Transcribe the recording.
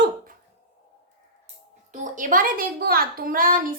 তো এবারে দেখবো, আর তোমরা।